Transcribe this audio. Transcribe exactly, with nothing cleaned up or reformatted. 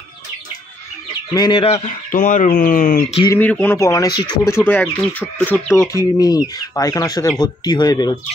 Main এরা তোমার কৃমির কোনো মানে সেই ছোটো ছোটো একদম ছোট্ট ছোট্ট কৃমি পায়খানার সাথে ভর্তি হয়ে বেরোচ্ছে।